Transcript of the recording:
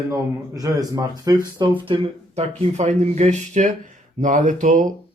Nōm, że zmartwychwstoł w tym takim fajnym geście, no ale to